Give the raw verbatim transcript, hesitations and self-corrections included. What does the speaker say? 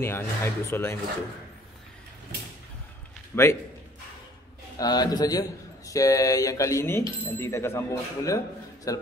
Ni, ha, ni hybrid solar inverter. Baik. Uh, itu saja share yang kali ini. Nanti kita akan sambung semula.